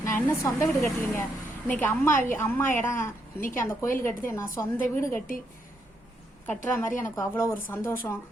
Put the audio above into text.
நான் இன்னும் சொந்த வீடு கட்டலைங்க. இன்னைக்கு அம்மா இடம் இன்னைக்கு அந்த கோயில் கட்டுது. நான் சொந்த வீடு கட்டுற மாதிரி எனக்கு அவ்வளோ ஒரு சந்தோஷம்.